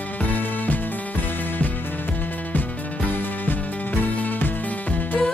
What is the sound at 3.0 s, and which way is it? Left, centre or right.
Music, left.